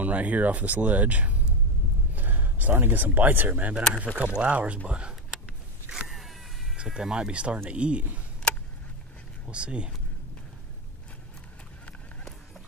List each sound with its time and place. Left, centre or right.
0.0 s speech: right
2.1 s a sound: right
2.7 s speech: right
5.3 s power windows: centre
6.8 s speech: centre
9.5 s speech: right